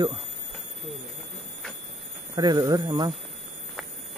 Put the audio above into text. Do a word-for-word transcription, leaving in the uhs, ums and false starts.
Yuk. Ada leueur emang.